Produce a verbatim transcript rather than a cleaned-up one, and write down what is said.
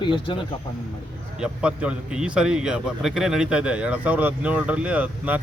ಎಷ್ಟು ಜನಕ್ಕೆ ಅಪಾಯಿಂಟ್ಮೆಂಟ್ ಮಾಡಿದ್ದಾರೆ? ಎಪ್ಪತ್ತೇಳು ಜನಕ್ಕೆ. ಈ ಸರಿ ಈಗ ಬ- ಪ್ರಕ್ರಿಯೆ ನಡೀತಾ ಇದೆ. ಎರಡು ಸಾವಿರದ ಹದಿನೇಳರಲ್ಲಿ ಹದಿನಾಲ್ಕು.